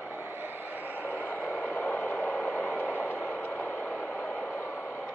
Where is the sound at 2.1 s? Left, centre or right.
Centre.